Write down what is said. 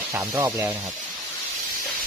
3 รอบแล้วนะครับ